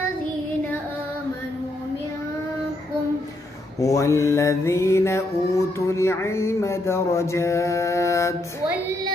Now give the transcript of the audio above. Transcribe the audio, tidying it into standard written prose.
الذين آمنوا منكم. والذين أوتوا العلم درجات.